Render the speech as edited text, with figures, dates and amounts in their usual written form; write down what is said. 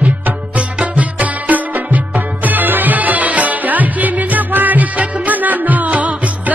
چا چې مې نه غواړي شکمنه نو.